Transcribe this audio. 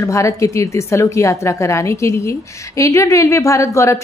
भारत के तीर्थ स्थलों की यात्रा कराने के लिए इंडियन रेलवे भारत गौरव।